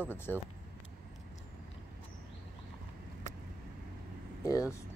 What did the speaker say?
So is.